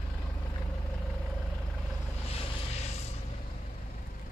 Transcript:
(no speech)